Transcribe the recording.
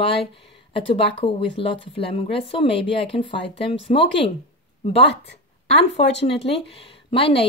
Buy a tobacco with lots of lemongrass, so maybe I can fight them smoking. But unfortunately, my